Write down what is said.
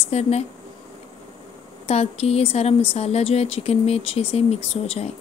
करना है ताकि ये सारा मसाला जो है चिकन में अच्छे से मिक्स हो जाए।